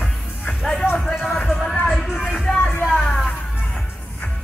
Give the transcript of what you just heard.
La giostra che ha fatto ballare tutta Italia!